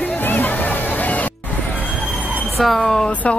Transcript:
So